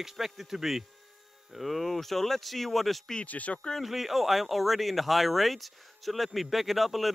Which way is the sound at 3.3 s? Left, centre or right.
Left.